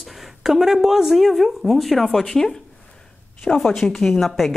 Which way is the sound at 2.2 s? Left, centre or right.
Centre.